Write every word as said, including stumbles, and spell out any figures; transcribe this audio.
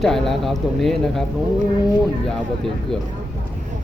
ใช่แล้วครับตรงนี้นะครับนู้นยาวไปถึงเกือบ